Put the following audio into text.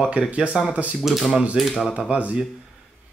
Aqui, essa arma tá segura para manuseio, tá? Ela tá vazia.